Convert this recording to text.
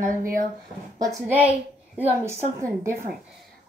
Another video, but today is gonna be something different.